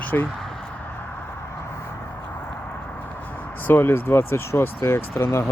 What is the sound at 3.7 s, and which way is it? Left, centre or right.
Speech, left.